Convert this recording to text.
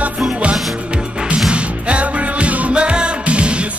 What you do. Every little man.